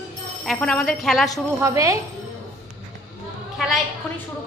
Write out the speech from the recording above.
এখন আমাদের খেলা শুরু হবে, খেলা এক্ষুনি শুরু।